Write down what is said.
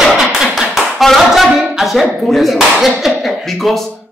Ọ̀rọ̀ jáde, àṣẹ gorí ẹ̀. Because.